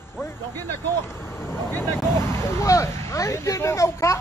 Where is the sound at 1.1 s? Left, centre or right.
Left.